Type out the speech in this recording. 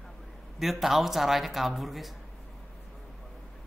Dia tahu caranya kabur, guys.